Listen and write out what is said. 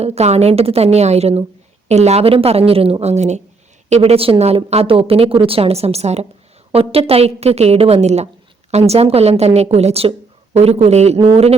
കാണേണ്ടത് തന്നെയായിരുന്നു. എല്ലാവരും പറഞ്ഞിരുന്നു അങ്ങനെ. എവിടെ ചെന്നാലും ആ തോപ്പിനെക്കുറിച്ചാണ് സംസാരം. ഒറ്റ തൈക്ക് കേടുവന്നില്ല. അഞ്ചാം കൊല്ലം തന്നെ കുലച്ചു. ഒരു കുലയിൽ 100-ന്.